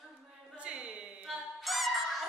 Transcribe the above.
찌.